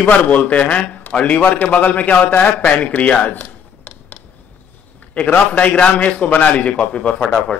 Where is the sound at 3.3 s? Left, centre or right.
Left.